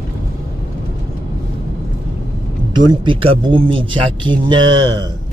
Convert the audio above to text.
Don't peekaboo me, Jackie na.